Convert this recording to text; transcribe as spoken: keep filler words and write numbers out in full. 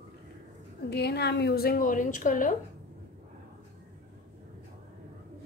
Again I am using orange color.